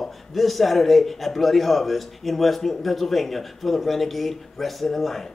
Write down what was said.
This Saturday at Bloody Harvest in West Newton, Pennsylvania for the Renegade Wrestling Alliance.